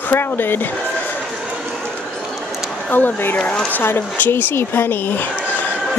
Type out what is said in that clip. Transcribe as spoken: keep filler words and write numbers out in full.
Crowded elevator outside of J C Penney.